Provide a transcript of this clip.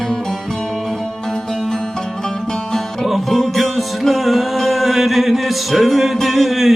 Ahu gözlerini sevdim.